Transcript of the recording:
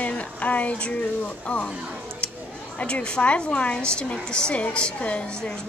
And I drew 5 lines to make the 6 because there's